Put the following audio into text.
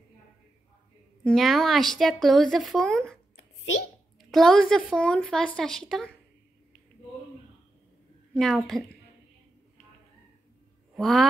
Now Ashita, close the phone. See? Close the phone first, Ashita. Now open. Wow.